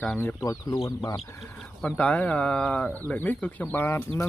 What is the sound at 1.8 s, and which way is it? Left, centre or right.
Speech, centre.